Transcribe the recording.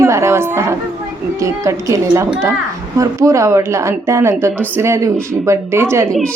12 वाजता हा cake cut केलेला होता. भरपूर आवडला. आणि त्यानंतर दुसऱ्या दिवशी, बड्डेच्या दिवशी.